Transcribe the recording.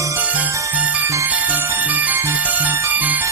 (no speech)